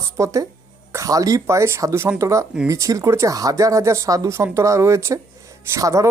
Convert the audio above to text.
রাজপথে খালি পায়ে সাধু সন্তরা মিছিল করেছে, হাজার হাজার সাধু সন্তরা রয়েছে। সাধারণ।